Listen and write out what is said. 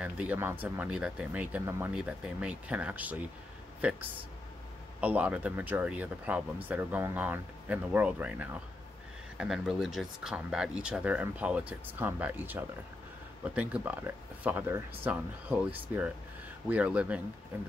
And the amounts of money that they make and the money that they make can actually fix a lot of the majority of the problems that are going on in the world right now. And then religions combat each other and politics combat each other. But think about it. Father, Son, Holy Spirit. We are living in